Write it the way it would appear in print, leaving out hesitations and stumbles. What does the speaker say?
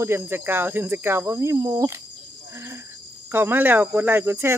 เดือนจะกาวเดือนจะกาวว่ามีหมู่ เข้ามาแล้วกดไลค์กดแชร์